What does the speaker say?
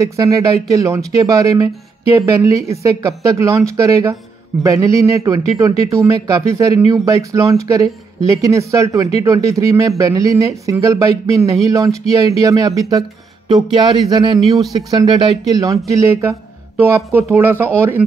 600i के launch के बारे में कि बेनेली इसे कब तक लॉन्च करेगा। बेनेली ने 2022 में काफ़ी सारे new bikes launch करे, लेकिन इस साल 2023 में बेनेली ने सिंगल बाइक भी नहीं लॉन्च किया इंडिया में अभी तक। तो क्या रीज़न है न्यू 600i के लॉन्च डिले का? तो आपको थोड़ा सा और।